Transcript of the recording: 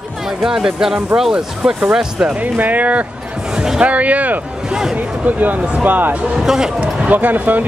Oh my God, they've got umbrellas. Quick, arrest them. Hey, Mayor. How are you? I need to put you on the spot. Go ahead. What kind of phone do